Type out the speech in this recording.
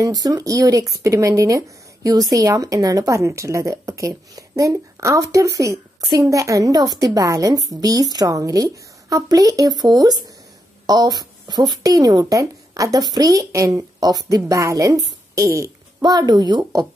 ബാലൻസും ഈ ഒരു എക്സ്പെരിമെന്റിന് use ചെയ്യാം എന്നാണ് പറഞ്ഞിട്ടുള്ളത്. Okay, then after fixing the end of the balance B strongly, apply a force of 50 newton at the free end of the balance A. What do you